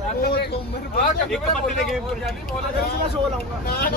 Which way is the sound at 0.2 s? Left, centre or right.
Left.